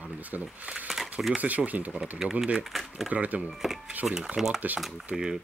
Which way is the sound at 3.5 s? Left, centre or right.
Centre.